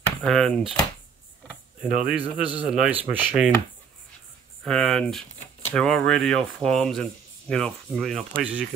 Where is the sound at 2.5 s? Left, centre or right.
Centre.